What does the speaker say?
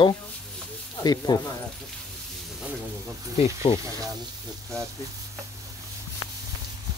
Jó? Pip-puff. Pif-puff.